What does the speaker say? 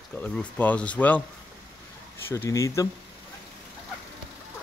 It's got the roof bars as well, should you need them.